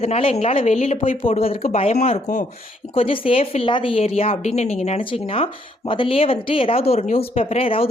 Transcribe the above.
இதனால் எங்களால் வெளியில் போய் போடுவதற்கு பயமாக இருக்கும், கொஞ்சம் சேஃப் இல்லாத ஏரியா அப்படின்னு நீங்கள் நினச்சிங்கன்னா முதல்லயே வந்துட்டு ஏதாவது ஒரு நியூஸ் பேப்பரை ஏதாவது.